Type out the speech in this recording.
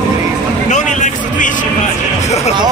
Non in live su Twitch, immagino.